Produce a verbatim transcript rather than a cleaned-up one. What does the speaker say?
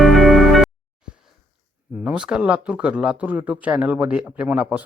नमस्कार लातूरकर, लातूर यूट्यूब चॅनलमध्ये आपले मनापासून.